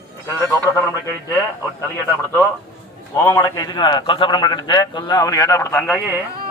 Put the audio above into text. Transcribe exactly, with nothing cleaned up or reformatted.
ಯಾಕಂದ್ರೆ ಗೋಪುರ ಸ್ಥಾಪನೆ ಮಾಡ್ಕೊಂಡಿದ್ದೆ, ಅವ್ರ ತಲೆಗೆ ಏಟ ಬಿಡ್ತು. ಹೋಮ ಮಾಡಕ್ಕೆ ಇದಕ್ಕೆ ಕಲ್ ಸ್ಥಾಪನೆ ಮಾಡ್ಕೊಂಡಿದ್ದೆ, ಕಲ್ಲ ಅವನಿಗೆ ಏಟ ಬಿಡ್ತು. ಹಂಗಾಗಿ.